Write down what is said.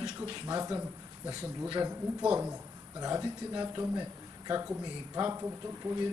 Smatram da sam dužan uporno raditi na tome kako mi je i Papa to povjerio.